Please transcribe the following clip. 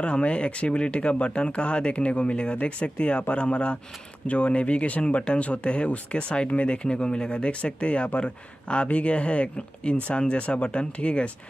हमें एक्सेसिबिलिटी का बटन कहाँ देखने को मिलेगा, देख सकते हैं यहाँ पर हमारा जो नेविगेशन बटन्स होते हैं उसके साइड में देखने को मिलेगा। देख सकते हैं यहाँ पर आ भी गया है एक इंसान जैसा बटन, ठीक है गाइस।